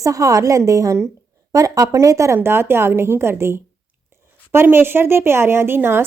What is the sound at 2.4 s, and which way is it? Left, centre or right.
A woman's voice, right.